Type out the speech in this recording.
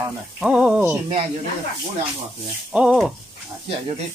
哦哦哦。新面就得5两多水。哦哦。啊，这就得。